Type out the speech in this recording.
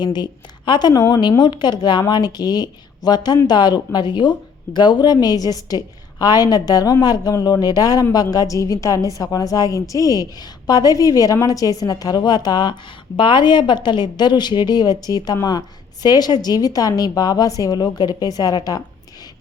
అతను నిమోట్కర్ గ్రామానికి వతందారు మరియు గౌరమేజిస్ట్. ఆయన ధర్మ మార్గంలో నిరాడంబరంగా జీవితాన్ని కొనసాగించి పదవీ విరమణ చేసిన తరువాత భార్యాభర్తలిద్దరూ షిరిడీ వచ్చి తమ శేష జీవితాన్ని బాబా సేవలో గడిపేశారట.